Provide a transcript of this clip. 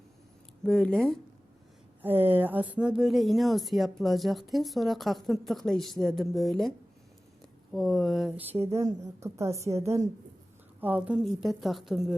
Böyle. Aslında böyle iğne oyası yapılacaktı. Sonra kalktım tıkla işledim böyle. O şeyden, kırtasiyeden aldım, ipe taktım böyle.